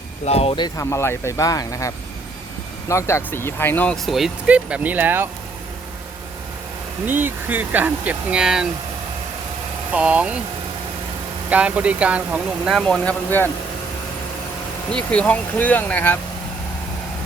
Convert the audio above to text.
เราได้ทำอะไรไปบ้างนะครับ นอกจากสีภายนอกสวยกริบแบบนี้แล้ว นี่คือการเก็บงาน ของ การบริการของหนุ่มหน้ามนครับเพื่อนๆ นี่คือห้องเครื่องนะครับ